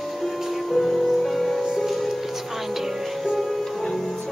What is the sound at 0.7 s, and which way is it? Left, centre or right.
Music, centre.